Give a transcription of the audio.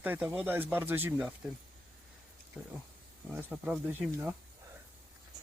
Tutaj ta woda jest bardzo zimna w tym. Tutaj, o, ona jest naprawdę zimna.